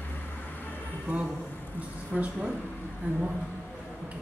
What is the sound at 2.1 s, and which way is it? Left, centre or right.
A woman's voice, centre.